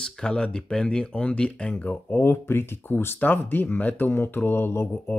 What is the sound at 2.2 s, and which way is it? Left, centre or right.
Speech, left.